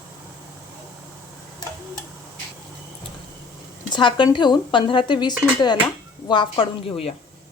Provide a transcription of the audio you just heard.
झाकण ठेवून 15 ते 20 मिनिटं याला वाफ काढून घेऊया.